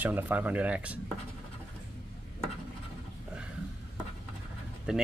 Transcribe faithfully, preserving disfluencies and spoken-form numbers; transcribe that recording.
On the five hundred X. The